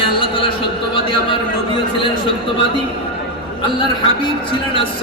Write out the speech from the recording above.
আল্লাহ তাআলা সত্যবাদী, আমার নবীও ছিলেন সত্যবাদী, আল্লাহর হাবিব ছিলেন।